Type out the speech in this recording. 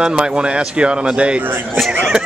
Might want to ask you out on a date.